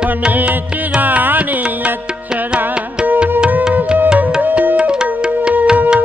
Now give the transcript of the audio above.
सपने की रानी अक्षरा।